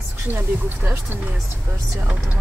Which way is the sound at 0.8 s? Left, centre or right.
Right.